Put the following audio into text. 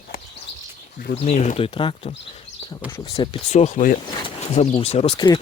Брудний вже той трактор. Треба, щоб все підсохло. Я забувся розкрити.